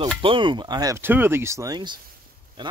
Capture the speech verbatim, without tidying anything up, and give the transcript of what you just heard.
So boom, I have two of these things, and